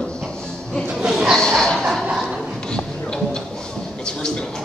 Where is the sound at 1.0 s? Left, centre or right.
Centre.